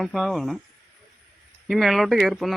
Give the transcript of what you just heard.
ഭാഗമാണ്. ഈ മേളിലോട്ട് കയറി പോകുന്ന.